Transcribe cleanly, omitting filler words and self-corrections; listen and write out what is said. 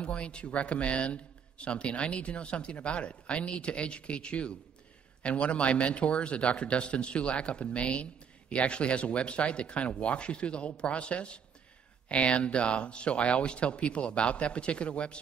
Going to recommend something, I need to know something about it. I need to educate you. And one of my mentors, Dr. Dustin Sulak up in Maine, he actually has a website that kind of walks you through the whole process. And so I always tell people about that particular website.